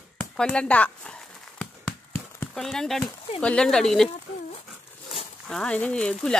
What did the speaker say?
കൊല്ലണ്ട. കൊല്ലണ്ടടി, കൊല്ലണ്ടടീനെ. ആ, അതിനെ കേൾക്കൂല.